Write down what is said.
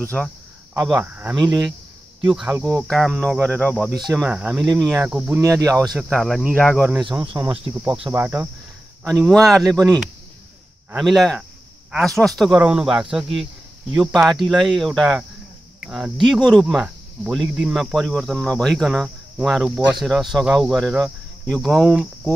छ। अब हामीले त्यो खालको काम नगरेर भविष्यमा हामीले पनि यहाँको बुनियादी आवश्यकताहरूलाई निगाह गर्नेछौँ समष्टिको पक्षबाट। अनि उहाँहरूले पनि हामीलाई आश्वस्त गराउनु भएको छ कि यो पार्टीलाई एउटा दिगो रूपमा भोलिको दिनमा परिवर्तन नभइकन उहाँहरू बसेर सघाउ गरेर यो गाउँको।